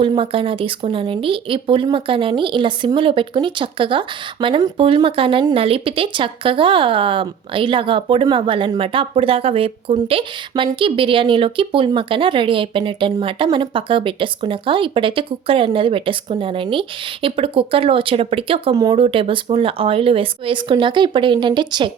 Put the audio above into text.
Pool makhana తీసుకున్నానండి. ఈ pool మకానాని ఇలా సిమ్లో పెట్టుకుని చక్కగా మనం పూల్ మకానాని నలిపితే చక్కగా ఇలాగా పొడుము అవ్వాలన్నమాట. అప్పుడు దాకా వేపుకుంటే మనకి బిర్యానీలోకి పూల్ మకానా రెడీ అయిపోయినట్టు అనమాట. మనం పక్కకు పెట్టేసుకున్నాక ఇప్పుడైతే కుక్కర్ అన్నది పెట్టేసుకున్నానండి. ఇప్పుడు కుక్కర్లో వచ్చేటప్పటికి ఒక 3 టేబుల్ స్పూన్ల ఆయిల్ వేసుకున్నాక ఇప్పుడు ఏంటంటే.